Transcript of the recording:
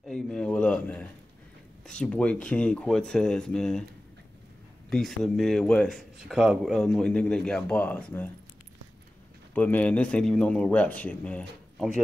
Hey man, what up, man? This your boy King Quartez, man. Beast of the Midwest, Chicago, Illinois, nigga, they got bars, man. But man, this ain't even on no rap shit, man. I'm just